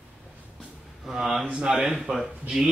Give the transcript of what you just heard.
He's not in, but Gene.